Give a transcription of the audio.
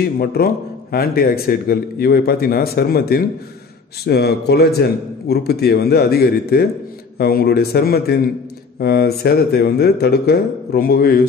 மற்றும் ஆன்டி ஆக்சைடுகள் இவை பார்த்தீங்கன்னா சருமத்தின் கொலஜன் உற்பத்தியை வந்து அதிகரித்து உங்களுடைய சருமத்தின் சேதத்தை வந்து தடுக்க ரொம்பவே.